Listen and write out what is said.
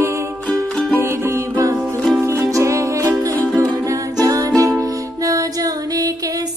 तेरी बातों की चहक को ना जाने, ना जाने कैसे।